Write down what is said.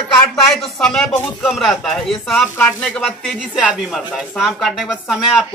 काटता है तो समय बहुत कम रहता है। ये सांप काटने के बाद तेजी से आदमी मरता है। सांप काटने के बाद समय आपको।